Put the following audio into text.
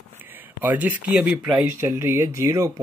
और जिसकी अभी प्राइस चल रही है 0.